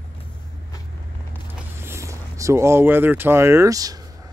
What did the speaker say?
So all-weather tires.